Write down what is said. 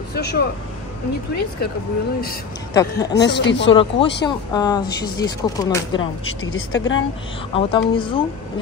Все, что не турецкое, как бы, ну и все. Так, Несвит 48, значит, здесь сколько у нас грамм? 400 грамм. А вот там внизу.